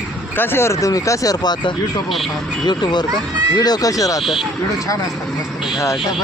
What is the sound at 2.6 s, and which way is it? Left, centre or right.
Speech, left.